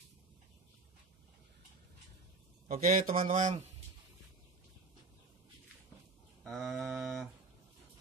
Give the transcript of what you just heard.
Oke teman-teman.